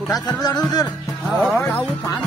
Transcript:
उठा सर्व जाणू। हाँ, वो पान।